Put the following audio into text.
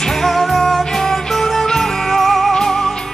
사랑의 노래 말해요.